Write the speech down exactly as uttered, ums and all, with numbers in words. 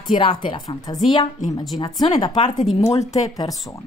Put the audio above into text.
Attirate la fantasia, l'immaginazione da parte di molte persone.